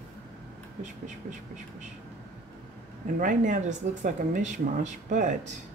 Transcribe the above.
Push, push, push, push, push. And right now this looks like a mishmash, but